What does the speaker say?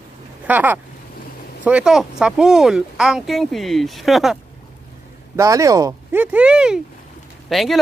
So ito, sa pool, ang kingfish. Dali oh. Hit. Thank you.